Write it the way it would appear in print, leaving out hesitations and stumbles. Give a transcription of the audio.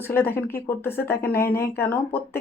ছেলে দেখেন কি করতেছে, তাকে নেয় নেই কেন? প্রত্যেক।